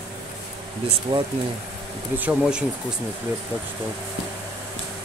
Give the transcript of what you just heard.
Бесплатный. Причем очень вкусный хлеб, так что.